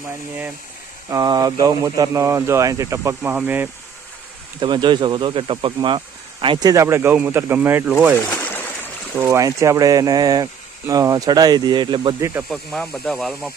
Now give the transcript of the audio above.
માન્ય ગૌમૂત્રનો જો અહીંથી ટપકમાં અમે તમે જોઈ શકો છો કે ટપકમાં અહીંથી જ આપણે ગૌમૂત્ર ગમે એટલું હોય તો અહીંથી આપણે એને ચડાવી દઈએ એટલે બધી ટપકમાં બધા વાલમાં.